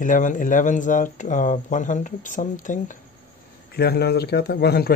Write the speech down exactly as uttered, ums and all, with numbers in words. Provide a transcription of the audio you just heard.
Eleven elevens are uh, one hundred something. Eleven elevens are क्या था? One hundred.